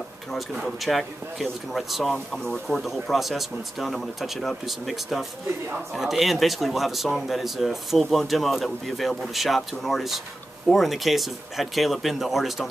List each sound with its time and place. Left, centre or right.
0.7 s speech: centre
2.1 s speech: centre
2.8 s speech: centre